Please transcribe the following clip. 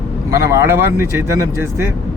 మనం ఆడవారిని చైతన్యం చేస్తే.